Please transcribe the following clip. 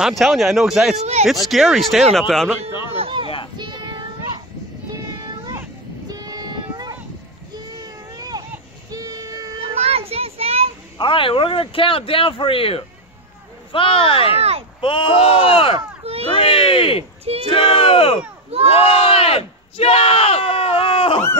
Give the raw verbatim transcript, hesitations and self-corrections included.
I'm telling you, I know exactly. It's, it's scary standing up there. I'm not. Yeah. Come on, Sissy. All right, we're gonna count down for you. Five, four, three, two, one, jump!